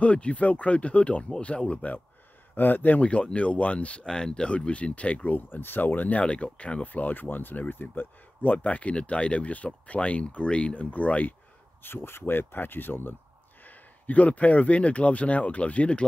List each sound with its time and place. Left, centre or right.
0.0 s speech: left
5.3 s speech: left
11.8 s speech: left